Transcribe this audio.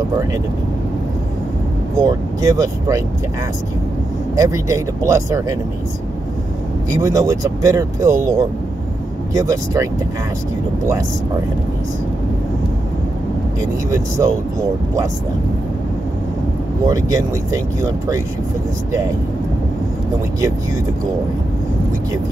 Of our enemy. Lord, give us strength to ask you every day to bless our enemies. Even though it's a bitter pill, Lord, give us strength to ask you to bless our enemies. And even so, Lord, bless them. Lord, again, we thank you and praise you for this day. And we give you the glory. We give